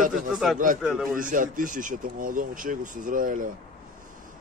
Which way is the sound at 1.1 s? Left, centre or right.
Right.